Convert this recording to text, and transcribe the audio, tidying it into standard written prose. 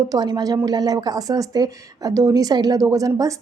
होतो आणि माझ्या मुलांना बघा असं असते, दोन्ही साईडला दोघंजण बस.